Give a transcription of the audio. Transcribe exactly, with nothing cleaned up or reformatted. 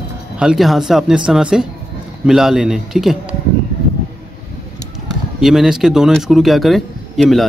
हल्के हाथ से आपने इस तरह से मिला लेने, ठीक है। ये मैंने इसके दोनों स्क्रू क्या करें, ये मिला।